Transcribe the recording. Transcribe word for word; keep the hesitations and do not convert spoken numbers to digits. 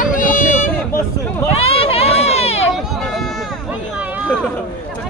오케이, 오케이, muscle, muscle.